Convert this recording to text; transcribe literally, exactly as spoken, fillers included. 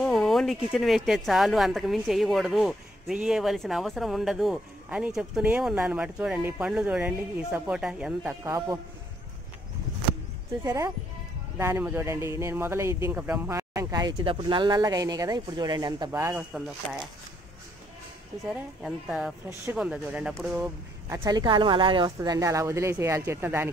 Only kitchen వేస్టే చాలు, అంతకు మించి వేయకూడదు, వెయ్యవలసిన అవసరం ఉండదు అని చెప్తూనే ఉన్నాను అనమాట. చూడండి పండ్లు చూడండి, ఈ సపోటా ఎంత కాపు చూసారా. దానిమ్మ చూడండి, నేను మొదలయ్యిద్ది ఇంకా బ్రహ్మాండం కాయ వచ్చింది. అప్పుడు నల్ల నల్లగా అయినాయి కదా, ఇప్పుడు చూడండి ఎంత బాగా వస్తుందో కాయ. చూసారా ఎంత ఫ్రెష్గా ఉందో చూడండి. అప్పుడు ఆ చలికాలం అలాగే వస్తుందండి, అలా వదిలేసేయాలి చెట్టును దానికి.